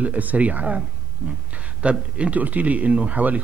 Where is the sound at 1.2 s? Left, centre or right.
Centre.